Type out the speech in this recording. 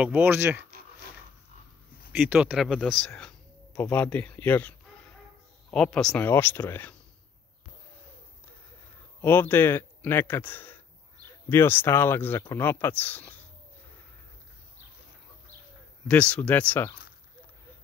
Gvožđe i to treba da se povadi, jer opasno je, oštro je. Ovde je nekad bio stalak za konopac, gde su deca.